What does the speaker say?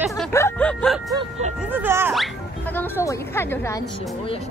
你是谁？他刚刚说我一看就是安琪，我也是。